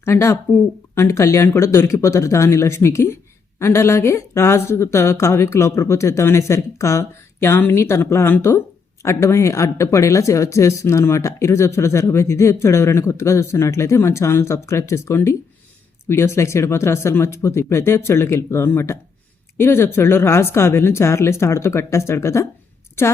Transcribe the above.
And అప్పు and Kalyan కూడా దొరికిపోతారు ధాన్యలక్ష్మికి. And అలాగే రాజు కావ్యకు లవ్ ప్రపోజ్ చేద్దామనేసరికి యామిని తన ప్లాన్తో అడ్డపడేలా చేస్తుంది అనమాట. ఈరోజు ఎపిసోడ్ జరగబోయేది ఇదే. ఎపిసోడ్ ఎవరైనా కొత్తగా చూస్తున్నట్లయితే మన ఛానల్ సబ్స్క్రైబ్ చేసుకోండి. వీడియోస్ లైక్ చేయడం మాత్రం అస్సలు మర్చిపోతుంది. ఇప్పుడైతే ఎపిసోడ్లోకి వెళ్ళిపోదాం అనమాట. ఈరోజు ఎపిసోడ్లో రాజు కావ్యలను చార్లేసి తాడుతో కట్టేస్తాడు కదా.